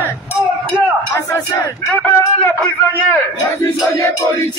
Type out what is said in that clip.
Assassin. Libérez les prisonniers. Les prisonniers politiques.